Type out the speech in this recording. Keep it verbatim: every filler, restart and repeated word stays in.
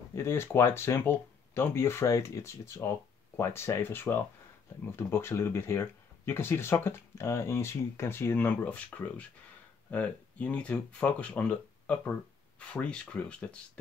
It is quite simple. Don't be afraid, it's, it's all quite safe as well. Let me move the box a little bit here. You can see the socket, uh, and you see, you can see a number of screws. Uh, you need to focus on the upper three screws. That's